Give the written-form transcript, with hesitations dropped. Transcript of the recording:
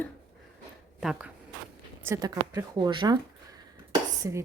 Так, це така прихожа.